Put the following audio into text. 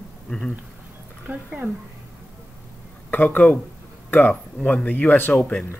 Mm-hmm. Good for him. Coco Gauff won the U.S. Open.